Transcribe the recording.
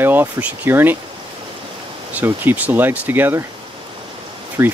Off for securing it so it keeps the legs together. 3